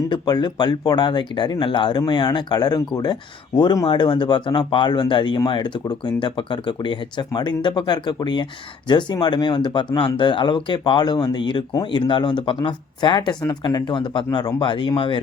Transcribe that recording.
2 பல்லு, பல் போடாத கிடாரி, நல்ல அருமையான கலரும் கூட. ஒரு மாடு வந்து பார்த்தோன்னா பால் வந்து அதிகமாக எடுத்து கொடுக்கும். இந்த பக்கம் இருக்கக்கூடிய ஹெச்எஃப் மாடு, இந்த பக்கம் இருக்கக்கூடிய ஜெர்சி மாடுமே வந்து பார்த்தோம்னா அந்த அளவுக்கே பாலும் வந்து இருக்கும். இருந்தாலும் வந்து பார்த்தோம்னா ஃபேட் எஸ்என்எஃப் கண்டென்ட்டும் வந்து பார்த்தோம்னா ரொம்ப அதிகமாகவே.